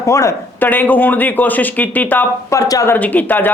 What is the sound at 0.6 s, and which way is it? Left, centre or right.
A man's voice, left.